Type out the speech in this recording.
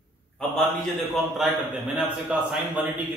अब मान लीजिए देखो हम ट्राई करते हैं, मैंने आपसे कहा साइन 180।